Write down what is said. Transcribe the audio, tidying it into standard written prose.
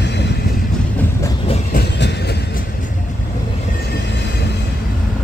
(no speech)